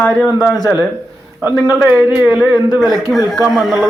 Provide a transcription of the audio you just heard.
കാര്യം എന്താണെന്ന് വെച്ചാൽ നിങ്ങളുടെ ഏരിയയിൽ എന്ത് വിലയ്ക്ക് വിൽക്കാം എന്നുള്ളത്.